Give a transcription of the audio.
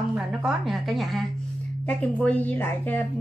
Là nó có nè cả nhà ha, trái kim quy với lại.